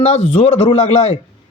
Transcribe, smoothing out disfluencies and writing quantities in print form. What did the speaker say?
जोर धरू लागला आहे.